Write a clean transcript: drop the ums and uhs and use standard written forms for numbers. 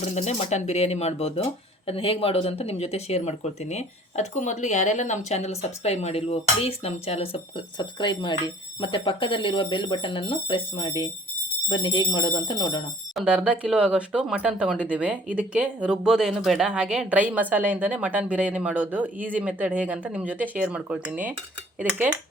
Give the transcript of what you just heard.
Mutton biryani ಮಾಡ್ಬೋದು. ಅದನ್ನ ಹೇಗೆ ಮಾಡೋದು ಅಂತ ನಿಮ್ಮ ಜೊತೆ ಶೇರ್ ಮಾಡ್ಕೊಳ್ತೀನಿ. ಅದಕ್ಕೂ ಮೊದಲು ಯಾರೆಲ್ಲ ನಮ್ಮ ಚಾನಲ್ ಸಬ್ಸ್ಕ್ರೈಬ್ ಮಾಡಿಲ್ವೋ, ಪ್ಲೀಸ್ ನಮ್ಮ ಚಾನಲ್ ಸಬ್ಸ್ಕ್ರೈಬ್ ಮಾಡಿ ಮತ್ತು ಪಕ್ಕದಲ್ಲಿರುವ ಬೆಲ್ ಬಟನನ್ನು ಪ್ರೆಸ್ ಮಾಡಿ. ಬನ್ನಿ, ಹೇಗೆ ಮಾಡೋದು ಅಂತ ನೋಡೋಣ. ಒಂದು ಅರ್ಧ ಕಿಲೋ ಆಗೋಷ್ಟು ಮಟನ್ ತೊಗೊಂಡಿದ್ದೇವೆ. ಇದಕ್ಕೆ ರುಬ್ಬೋದೇನು ಬೇಡ, ಹಾಗೆ ಡ್ರೈ ಮಸಾಲೆಯಿಂದಲೇ ಮಟನ್ ಬಿರಿಯಾನಿ ಮಾಡೋದು ಈಸಿ ಮೆಥಡ್ ಹೇಗಂತ ನಿಮ್ಮ ಜೊತೆ ಶೇರ್ ಮಾಡ್ಕೊಳ್ತೀನಿ. ಇದಕ್ಕೆ.